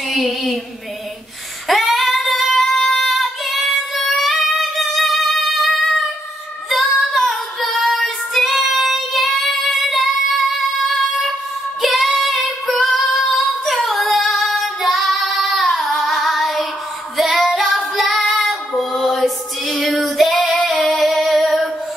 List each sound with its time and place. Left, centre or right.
0.1 s a sound: centre
1.7 s female singing: centre
3.2 s female singing: centre
7.0 s child singing: centre
11.8 s female singing: centre
17.2 s child singing: centre
18.9 s music: centre
20.2 s female singing: centre